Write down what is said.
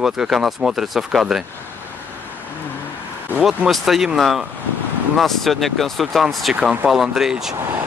Вот как она смотрится в кадре. Вот мы стоим на... У нас сегодня консультант Чекан Павел Андреевич.